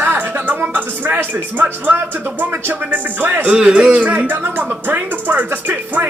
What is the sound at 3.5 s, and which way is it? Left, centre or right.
A woman's voice, right.